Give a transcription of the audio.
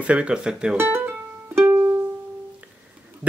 से भी कर सकते हो।